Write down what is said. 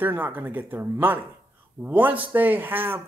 They're not going to get their money. Once they have